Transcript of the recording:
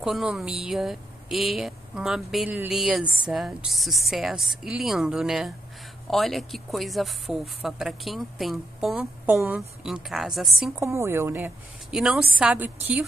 Economia e uma beleza de sucesso e lindo, né? Olha que coisa fofa para quem tem pompom em casa, assim como eu, né? E não sabe o que